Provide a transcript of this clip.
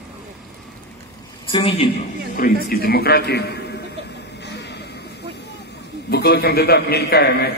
Це не гідно українській демократії, бо коли кандидат мількає на